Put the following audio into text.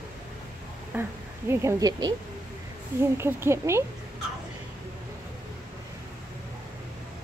You gonna come get me? You gonna come get me?